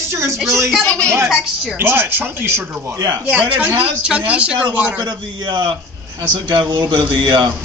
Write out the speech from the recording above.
It's Is really just got a weird texture. It's just chunky sugar water. Yeah, but it has got a little bit of the. Has it got a little bit of the?